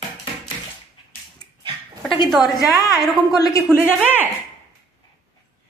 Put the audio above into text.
ওটা কি দরজা? এরকম করলে কি খুলে যাবে?